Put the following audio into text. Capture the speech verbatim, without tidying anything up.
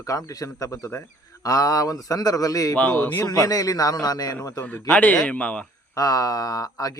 Competition ಅಂತ ಬರ್ತದೆ. ಆ ಒಂದು ಸಂದರ್ಭದಲ್ಲಿ ಇಬ್ರು ನೀನು ವಾವ್, super. ನೀನೇ ಇಲ್ಲಿ ನಾನು ನಾನೇ ಅನ್ನುವಂಥ ಒಂದು ಗೀತೆ. ಹಾಡಿ ಮಾವ. ಆ ಆ.